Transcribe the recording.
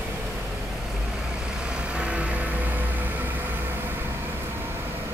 (no speech)